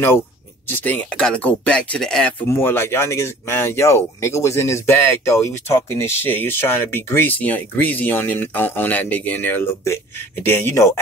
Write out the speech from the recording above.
Just think I gotta go back to the ad for more. Like, y'all niggas, man, yo, nigga was in his bag though. He was talking this shit. He was trying to be greasy on him, on that nigga in there a little bit. And then, you know,